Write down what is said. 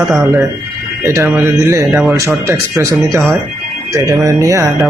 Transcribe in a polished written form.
তাহলে এটার মধ্যে দিলে double shot espresso নিতে হয়। তো এটার মধ্যে নিয়ে।